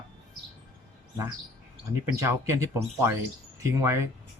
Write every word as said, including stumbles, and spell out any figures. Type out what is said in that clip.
นะ อันนี้เป็นชาวฮกเกี้ยนที่ผมปล่อยทิ้งไว้